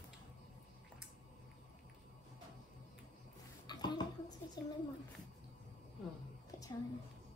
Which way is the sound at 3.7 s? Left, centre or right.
Centre.